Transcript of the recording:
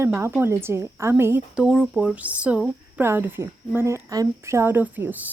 মা বলে যে আমি তোর উপর so proud of you, মানে I am proud of you.